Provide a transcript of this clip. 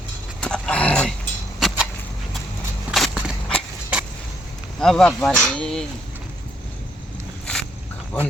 આ બાપા રે. ખબર.